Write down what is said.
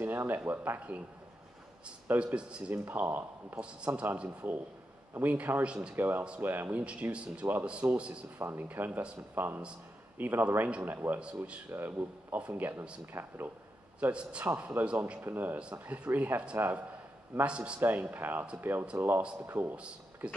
In our network backing those businesses in part and sometimes in full. And we encourage them to go elsewhere, and we introduce them to other sources of funding, co-investment funds, even other angel networks, which will often get them some capital. So it's tough for those entrepreneurs. They really have to have massive staying power to be able to last the course, because